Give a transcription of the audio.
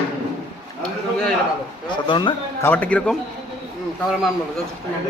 সাধারণ না? খাবারটা কীরকম? খাবারের মান ভালো, যথেষ্ট মান।